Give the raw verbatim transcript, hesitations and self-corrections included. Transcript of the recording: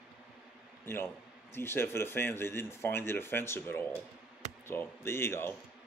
You know, he said for the fans, they didn't find it offensive at all. So there you go.